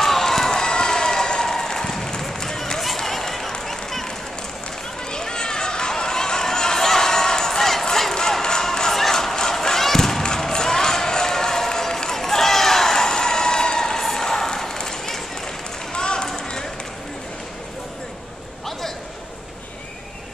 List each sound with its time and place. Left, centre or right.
0.0 s run: centre
0.7 s run: left; by 4.1 s centre
5.1 s a sound: left
6.8 s crowd: centre
8.1 s a sound: centre
10.2 s crowd: left
14.0 s run: centre